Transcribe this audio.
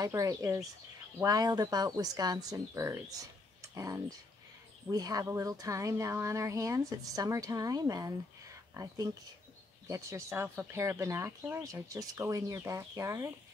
Library is wild about Wisconsin birds, and we have a little time now on our hands. It's summertime, and I think get yourself a pair of binoculars or just go in your backyard.